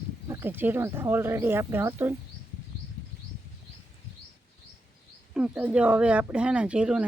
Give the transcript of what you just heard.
બાકી જીરું તો ઓલરેડી આપણે હતું જ. તો જો હવે આપણે હે ને જીરુંને.